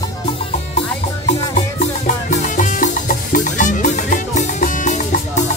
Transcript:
Ay, no digas eso, hermana.